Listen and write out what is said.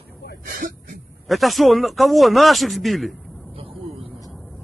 Это что, кого? Наших сбили?